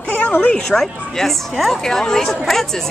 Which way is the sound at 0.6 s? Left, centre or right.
Centre.